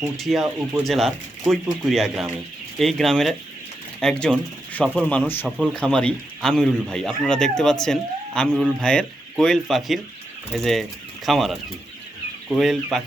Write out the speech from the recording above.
পুঠিয়া উপজেলার কৈপুকুরিয়া গ্রামে। এই গ্রামের একজন সফল মানুষ, সফল খামারি আমিরুল ভাই। আপনারা দেখতে পাচ্ছেন আমিরুল ভাইয়ের কোয়েল পাখির এই যে খামার আর কি, কোয়েল পাখি।